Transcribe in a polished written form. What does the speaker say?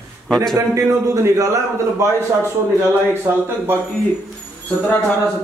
इन्हें कंटिन्यू दूध निकाला, मतलब 22,800 निकाला एक साल तक, बाकी 17-18।